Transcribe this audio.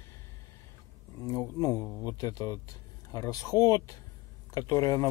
Ну, вот это вот расход, который она.